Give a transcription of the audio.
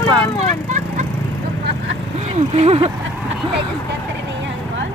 Lemon. Kita just got.